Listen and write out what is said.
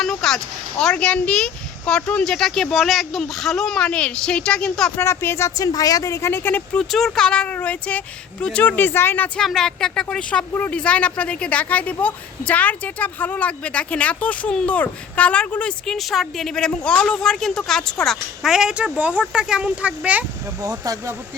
কাজ, organdie cotton যেটাকে বলে, একদম ভালো মানের, সেইটা কিন্তু আপনারা পেয়ে যাচ্ছেন ভাইয়াদের এখানে। এখানে প্রচুর কালার রয়েছে, প্রচুর ডিজাইন আছে। আমরা একটা একটা করে সবগুলো ডিজাইন আপনাদেরকে দেখাই দেব। যার যেটা ভালো লাগবে, দেখেন এত সুন্দর কালারগুলো স্ক্রিনশট দিয়ে নেবেন এবং অল ওভার কিন্তু কাজ করা। ভাইয়া, এটার বহরটা কেমন থাকবে? এটা বহর থাকবে আপু।